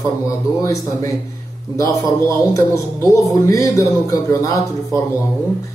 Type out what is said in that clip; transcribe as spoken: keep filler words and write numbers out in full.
Fórmula dois, também da Fórmula um. Temos um novo líder no campeonato de Fórmula um.